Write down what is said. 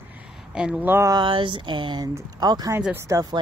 And laws and all kinds of stuff.